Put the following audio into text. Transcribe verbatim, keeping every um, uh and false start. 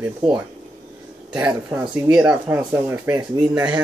Been poor to have the prom. See, we had our prom somewhere fancy. We did not have.